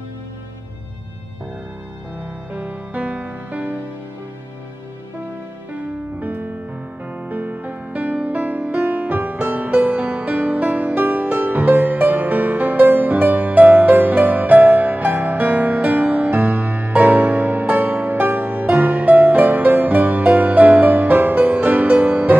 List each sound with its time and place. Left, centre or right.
2.5 s music: right
6.1 s music: right